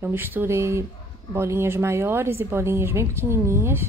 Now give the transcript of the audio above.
Eu misturei bolinhas maiores e bolinhas bem pequenininhas.